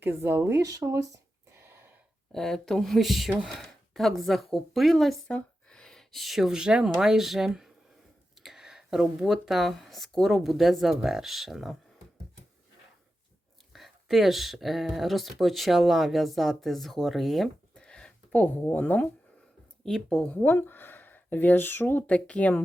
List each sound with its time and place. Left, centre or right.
0.0 s speech: right
0.6 s speech: right
1.6 s a sound: right
2.3 s speech: centre
5.3 s speech: centre
13.7 s speech: centre
17.7 s a sound: centre
19.8 s speech: centre
20.3 s speech: left
22.1 s speech: centre